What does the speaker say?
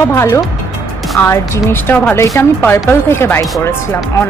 ভালো আর জিনিসটাও ভালো। এটা আমি পার্পল থেকে বাই করেছিলাম।